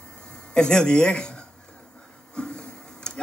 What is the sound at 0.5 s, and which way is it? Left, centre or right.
Speech, centre.